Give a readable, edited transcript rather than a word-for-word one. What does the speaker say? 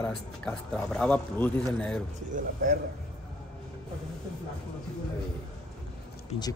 Castra Brava Plus, dice el negro. Sí, de la perra. Para que no estén flacos, así. Pinche.